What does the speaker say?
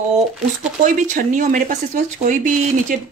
तो उसको कोई भी छन्नी हो, मेरे पास इस वक्त कोई भी नीचे।